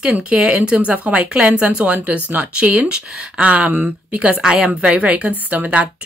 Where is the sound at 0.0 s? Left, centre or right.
Right.